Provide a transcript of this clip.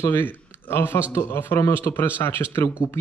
Slovy, Alfa Romeo 156, kterou koupíte.